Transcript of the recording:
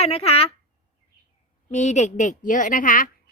นะคะ มีเด็กๆเยอะนะคะ